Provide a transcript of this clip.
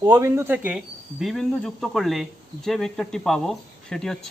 ও বিন্দু থেকে বি বিন্দু যুক্ত করলে যে ভেক্টরটি পাবো সেটি হচ্ছে।